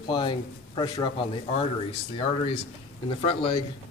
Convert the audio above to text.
Applying pressure up on the arteries. The arteries in the front leg.